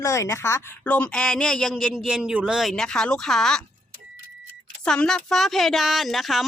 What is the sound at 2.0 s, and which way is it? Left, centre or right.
Speech, centre.